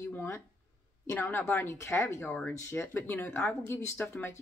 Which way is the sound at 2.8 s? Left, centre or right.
Left.